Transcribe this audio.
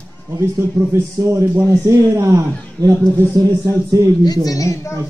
Ho visto il professore, buonasera, e la professoressa al seguito.